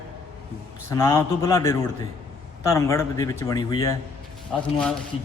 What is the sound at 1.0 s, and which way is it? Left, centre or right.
Speech, centre.